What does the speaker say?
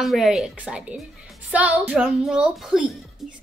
I'm very excited. So, drum roll please.